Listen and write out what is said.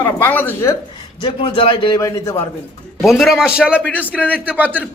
বাংলাদেশের যে কোনো জেলায় ডেলিভারি নিতে পারবেন। বন্ধুরা মাশাআল্লাহ, ভিডিও স্ক্রিনে দেখতে পাচ্ছেন।